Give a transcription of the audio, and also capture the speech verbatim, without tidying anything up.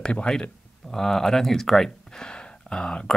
People hate it. Uh, I don't think it's great uh,